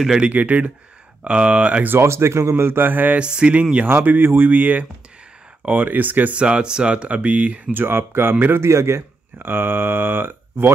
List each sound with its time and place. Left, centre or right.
0.3 s speech: right
1.2 s speech: right
1.9 s speech: right
3.2 s speech: right
4.0 s speech: right
6.3 s speech: right
7.7 s a man's voice: right